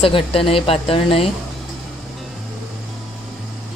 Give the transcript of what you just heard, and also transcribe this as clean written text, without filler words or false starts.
घट्ट नाही, पातळ नाही.